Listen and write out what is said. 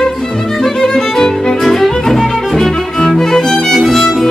(no speech)